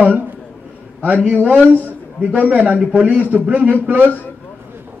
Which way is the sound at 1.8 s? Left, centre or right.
Right.